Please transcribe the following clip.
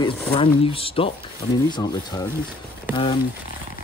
It's brand new stock. I mean, these aren't returns.